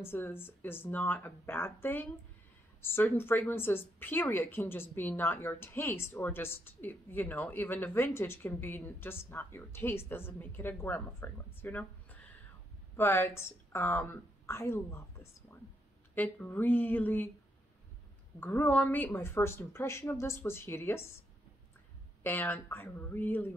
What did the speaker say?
Is not a bad thing. Certain fragrances, period, can just be not your taste, or just, you know, even a vintage can be just not your taste. Doesn't make it a grandma fragrance, you know? But I love this one. It really grew on me. My first impression of this was hideous, and I really,